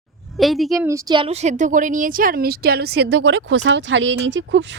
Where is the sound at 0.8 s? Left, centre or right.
Centre.